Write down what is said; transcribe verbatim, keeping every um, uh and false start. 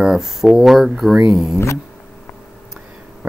There are four green.